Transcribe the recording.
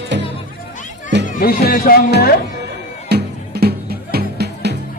বিশেষ অঙ্গ।